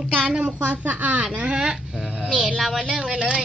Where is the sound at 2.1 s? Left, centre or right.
Right.